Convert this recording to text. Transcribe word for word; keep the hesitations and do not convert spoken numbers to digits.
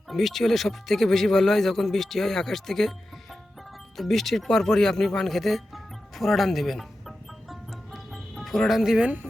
বৃষ্টি হলে সব থেকে বেশি ভালো হয়, যখন বৃষ্টি হয় আকাশ থেকে, তো বৃষ্টির পরপরই আপনি পান খেতে ফুরাডান দিবেন, ফুরাডান দিবেন।